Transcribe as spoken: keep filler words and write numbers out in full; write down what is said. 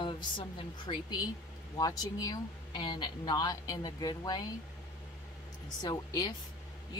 Of something creepy watching you, and not in the good way. So if you